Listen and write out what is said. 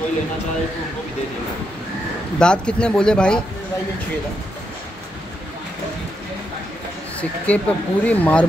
कोई लेना चाहे तो उनको भी दे देंगे। दांत कितने बोले भाई? भाई ये 6 दांत। सिक्के पे पूरी मार।